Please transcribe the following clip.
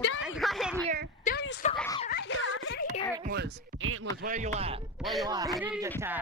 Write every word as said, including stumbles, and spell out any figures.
I'm not in here. Daddy, stop! I'm not in here. Antlers, Antlers, where you at? Where you at? I need to get tagged.